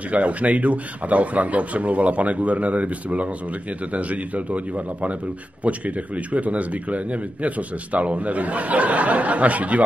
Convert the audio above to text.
Říkal, já už nejdu, a ta ochranka ho přemlouvala, pane guvernére, kdybyste byl tak, řekněte, ten ředitel toho divadla, pane, počkejte chviličku, je to nezvyklé, nevím, něco se stalo, nevím. Naši diváci.